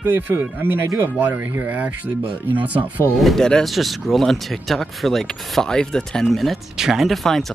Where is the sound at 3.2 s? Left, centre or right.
Centre.